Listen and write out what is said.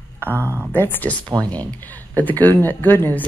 That's disappointing. But the good news